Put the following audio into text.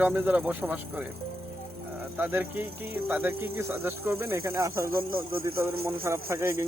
গ্রামে যারা বসবাস করে তাদের কি কি সাজেস্ট করবেন এখানে আসার জন্য, যদি তাদের মন খারাপ থাকে?